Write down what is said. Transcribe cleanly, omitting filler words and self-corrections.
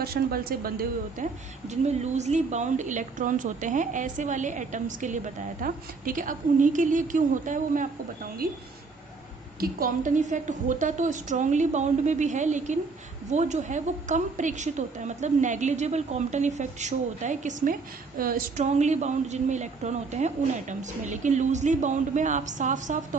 आकर्षण बल से बंधे हुए होते हैं, जिनमें loosely bound electrons होते हैं, ऐसे वाले एटम्स के लिए बताया था। ठीक है, अब उन्हीं के लिए क्यों होता है वो मैं आपको बताऊंगी कि कॉम्पटन इफेक्ट होता तो स्ट्रांगली बाउंड में भी है, लेकिन वो जो है वो कम प्रेक्षित होता है, मतलब negligible Compton effect show होता है किसमें, स्ट्रांगली बाउंड जिनमें इलेक्ट्रॉन होते हैं उन एटम्स में। लेकिन लूजली बाउंड में आप साफ साफ तौर